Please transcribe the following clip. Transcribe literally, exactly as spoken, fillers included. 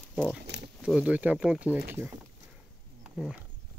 Ó, todos dois tem a pontinha aqui, ó. Ó.